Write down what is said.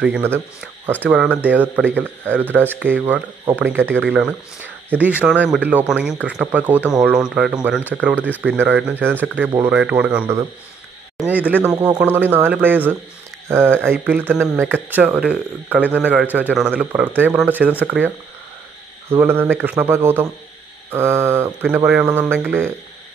ഇരിക്കുന്നത്. ഫസ്റ്റ് പറയുകയാണെങ്കിൽ ദേവദത്ത് പടിക്കൽ, ഋതുരാജ് ഗെയ്ക്വാഡ് ഓപ്പണിംഗ് കാറ്റഗറിയിലാണ്. നിതീഷ് റാണ മിഡിൽ ഓപ്പണിങ്ങും കൃഷ്ണപ്പ ഗൗതം ഓൾറൗണ്ടറായിട്ടും വരുൺ ചക്രവർത്തി സ്പിന്നറായിട്ടും ചേതൻ സക്കറിയ ബോളറായിട്ടുമാണ് കണ്ടത്. പിന്നെ ഇതിൽ നമുക്ക് നോക്കുകയാണെന്നുണ്ടെങ്കിൽ 4 പ്ലേയേഴ്സ് IPL തന്നെ മികച്ച ഒരു കളി തന്നെ കാഴ്ചവെച്ചവരാണ്. അതിൽ പ്രത്യേകം പറയേണ്ട ചേതൻ സക്കറിയ, അതുപോലെ തന്നെ കൃഷ്ണപ്പ ഗൗതം, പിന്നെ പറയുകയാണെന്നുണ്ടെങ്കിൽ.